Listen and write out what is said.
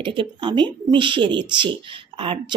এটাকে আমি মিশিয়ে দিচ্ছি। আর